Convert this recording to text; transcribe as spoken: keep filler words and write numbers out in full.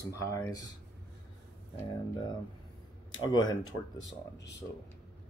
Some highs, and um, I'll go ahead and torque this on just so.